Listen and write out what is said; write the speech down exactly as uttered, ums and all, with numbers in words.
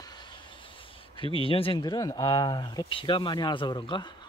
그리고 이 년생들은 아, 비가 많이 와서 그런가?